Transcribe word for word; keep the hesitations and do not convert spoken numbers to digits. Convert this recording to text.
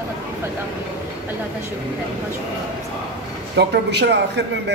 हक की फ़तह हुई। अल्लाह का शुक्र है, बहुत शुक्रिया। डॉक्टर बुशरा, आखिर में मैं।